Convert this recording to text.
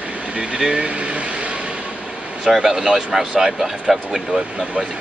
Sorry about the noise from outside, but I have to have the window open, otherwise it